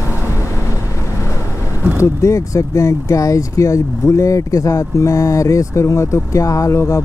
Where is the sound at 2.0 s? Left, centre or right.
Left.